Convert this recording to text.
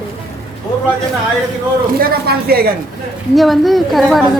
இங்கே வந்து கருவாடுகள்.